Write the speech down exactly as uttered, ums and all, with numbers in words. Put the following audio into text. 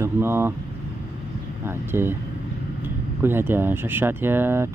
Nó à chị cứ hai thì sát sát thế.